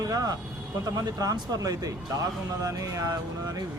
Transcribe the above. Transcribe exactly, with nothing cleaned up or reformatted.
కొంతమంది ట్రాన్స్ఫర్లు అవుతాయి, డాగ్ ఉన్నదని ఆ ఉన్నదని.